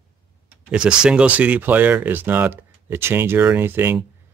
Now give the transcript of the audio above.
It's a single CD player. It's not a changer or anything.